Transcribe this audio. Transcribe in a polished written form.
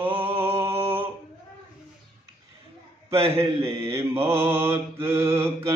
पहले मौत।